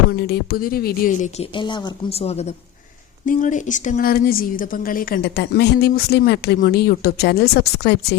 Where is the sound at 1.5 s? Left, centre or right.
Centre.